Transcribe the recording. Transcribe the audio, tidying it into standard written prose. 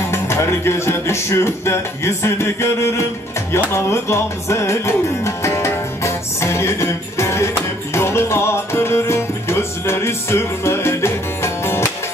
Her gece düşümde yüzünü görürüm, yanağı gamzeli. Seninim delinim, yoluna ölürüm, gözleri sürmeli.